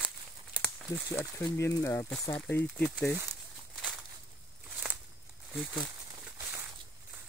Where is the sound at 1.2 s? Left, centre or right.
Left.